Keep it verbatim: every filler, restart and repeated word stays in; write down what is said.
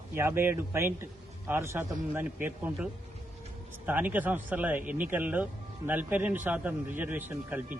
యాభై ఏడు పాయింట్ ఆరు శాతం ఉందని పేర్కొంటూ, స్థానిక సంస్థల ఎన్నికల్లో నలభై రెండు శాతం రిజర్వేషన్ కల్పించారు.